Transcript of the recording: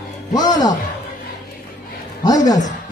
Voilà. Haydat.